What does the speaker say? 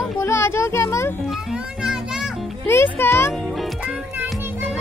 बोलो आ जाओ camel, please come.